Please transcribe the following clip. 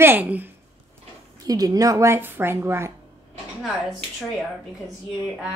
Ben, you did not write friend right. No, it's trio because you.